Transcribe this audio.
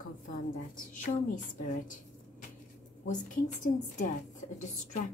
Confirm that. Show me, Spirit. Was Kingston's death a distraction?